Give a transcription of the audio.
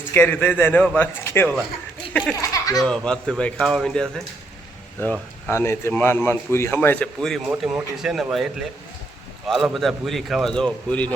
પિચકારી થઈ જાય ને હો પાછ કેવલા. જો પાર્થુભાઈ ખાવા માંડ્યા છે. જો આને તે માંડ માંડ પૂરી હમાય છે. પૂરી મોટી મોટી છે ને ભાઈ, એટલે હાલો બધા પૂરી ખાવા. જો પૂરીનો.